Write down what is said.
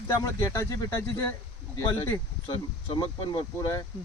त्यामुळे देठाची बिटाची जे क्वालिटी चमक पण भरपूर आहे.